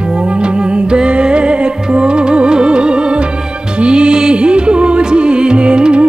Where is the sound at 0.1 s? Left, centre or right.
Right.